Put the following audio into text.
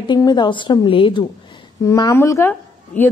మీద అవసరం లేదు. మామూలుగా.